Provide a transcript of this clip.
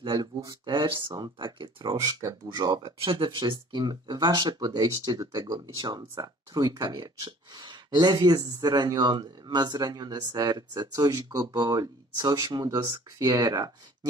Dla lwów też są takie troszkę burzowe. Przede wszystkim wasze podejście do tego miesiąca. Trójka mieczy. Lew jest zraniony, ma zranione serce, coś go boli, coś mu doskwiera.